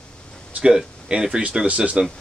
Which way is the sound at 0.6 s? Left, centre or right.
Centre.